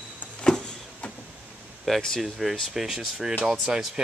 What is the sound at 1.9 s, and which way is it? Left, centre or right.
Speech, centre.